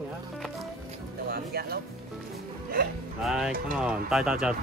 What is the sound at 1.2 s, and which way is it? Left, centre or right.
Speech, right.